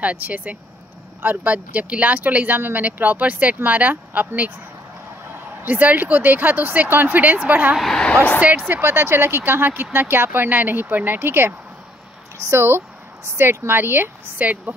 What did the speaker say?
अच्छे से। और जबकि लास्ट वाले एग्ज़ाम में मैंने प्रॉपर सेट मारा, अपने रिज़ल्ट को देखा तो उससे कॉन्फिडेंस बढ़ा और सेट से पता चला कि कहाँ कितना क्या पढ़ना है, नहीं पढ़ना है, ठीक है। सो सेट मारिए, सेट बहुत।